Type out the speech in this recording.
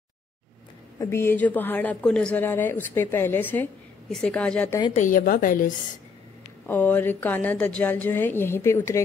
अभी ये जो पहाड़ आपको नज़र आ रहा है उस पर पैलेस है, इसे कहा जाता है तैयबा पैलेस। और काना दज्जाल जो है यहीं पे उतरेगा।